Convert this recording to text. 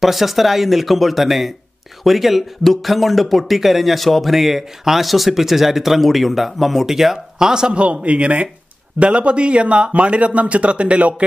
പ്രശസ്തരായി നിൽക്കുമ്പോൾ തന്നെ ഒരിക്കൽ ദുഃഖം കൊണ്ട് പൊട്ടിക്കരഞ്ഞ ശോഭനയെ ആശ്വസിപ്പിച്ച ചരിത്രം കൂടിയുണ്ട് മമ്മൂട്ടിക്ക്. ആ സംഭവം ഇങ്ങനെ: ദളപതി എന്ന മണിരത്നം ചിത്രത്തിന്റെ.